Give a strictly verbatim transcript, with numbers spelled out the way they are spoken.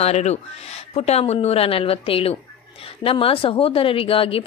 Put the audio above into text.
ಪುಟ ಮುನ್ನೂರ ನಲವತ್ತೇಳು. ನಮ್ಮ ಸಹೋದರರಿಗಾಗಿ.